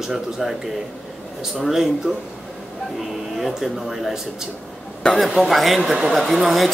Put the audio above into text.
Tú sabes que son lentos y este no es la excepción. Tiene poca gente porque aquí no han hecho.